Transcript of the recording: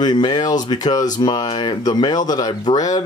Males because the male that I bred